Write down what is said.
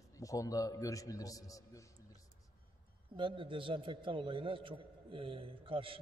Bu konuda görüş bildirirsiniz. Ben de dezenfektan olayına çok karşı.